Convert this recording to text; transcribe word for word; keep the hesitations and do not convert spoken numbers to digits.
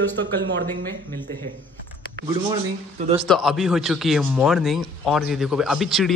दोस्तों कल मॉर्निंग में मिलते हैं। Good morning. तो दोस्तों अभी हो चुकी है मॉर्निंग और ये देखो भाई अभी चिड़िया।